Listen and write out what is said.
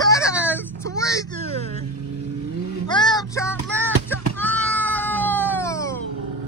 That ass tweaking. Lamb chop, lamb chop. Oh!